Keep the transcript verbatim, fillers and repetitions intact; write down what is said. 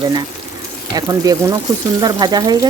না। এখন বেগুনও খুব সুন্দর ভাজা হয়ে গেছে।